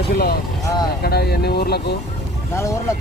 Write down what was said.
ఎక్కడ ఎన్ని ఊర్లకు? 4 ఊర్లకు.